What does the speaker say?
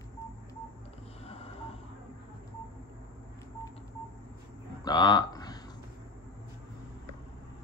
Đó.